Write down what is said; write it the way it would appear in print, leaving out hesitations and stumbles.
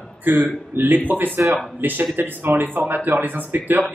Que les professeurs, les chefs d'établissement, les formateurs, les inspecteurs.